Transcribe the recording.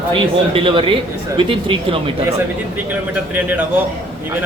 Free home delivery within 3 kilometer. Within 3 kilometer, 300 above. ನೀವೇನಾದ್ರು.